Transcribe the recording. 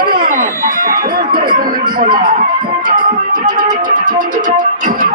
Bola.